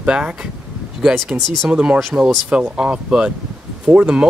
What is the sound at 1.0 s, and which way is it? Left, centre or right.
Speech, centre.